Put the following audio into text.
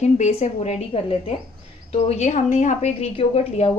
Base है वो ready कर लेते हैं। तो ये हमने यहाँ पे ग्रीक योगर्ट लिया हुआ।